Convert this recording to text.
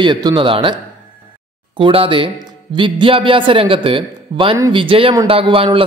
എത്തുന്നതാണ്. കൂടാതെ വിദ്യാഭ്യാസ രംഗത്ത് വൻ വിജയമുണ്ടാകുവാനുള്ള